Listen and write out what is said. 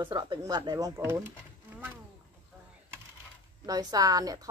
ស្រក់ទឹកមាត់ដែរបងប្អូន ដោយសារអ្នកថ